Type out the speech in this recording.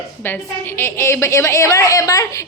ব্যাস, এবার এবার এবার।